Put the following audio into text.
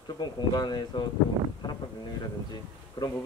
좁은 공간에서 또 탈압박 능력이라든지 그런 부분.